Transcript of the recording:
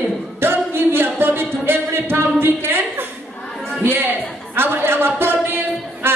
Don't give your body to every Tom, Dick and yes. Our bodies are